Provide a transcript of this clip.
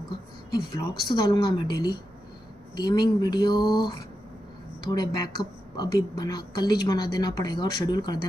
नहीं, व्लॉग्स तो डालूंगा मैं daily. Gaming video थोड़े बैकअप अभी बना, कल ही बना देना पड़ेगा और शेड्यूल कर देना।